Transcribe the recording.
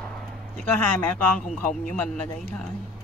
Chỉ có hai mẹ con khùng khùng như mình là vậy thôi.